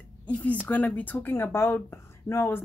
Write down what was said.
If he's gonna be talking about, no, I was